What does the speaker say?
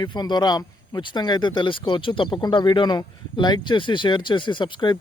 మీ phone ద్వారా ఉచితంగా అయితే తెలుసుకోవచ్చు. తప్పకుండా వీడియోను లైక్ చేసి, షేర్ చేసి, సబ్స్క్రైబ్.